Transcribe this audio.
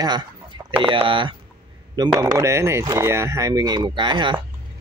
Ha. Thì núm bơm có đế này thì 20.000 một cái ha.